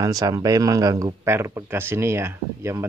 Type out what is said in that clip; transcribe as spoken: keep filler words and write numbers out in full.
Jangan sampai mengganggu per pegas ini ya. Yang